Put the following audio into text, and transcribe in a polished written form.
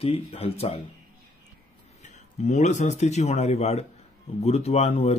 हालचाल. मूळ संस्थेची होणारी वाढ, गुरुत्वानुवर्ती.